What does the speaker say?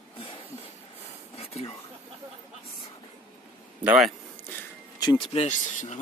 До 3. Давай. Че не цепляешься? Все нормально.